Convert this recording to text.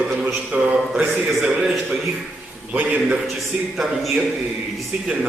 Потому что Россия заявляет, что их военных частей там нет, и действительно.